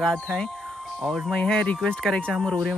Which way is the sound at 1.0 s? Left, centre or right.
Centre.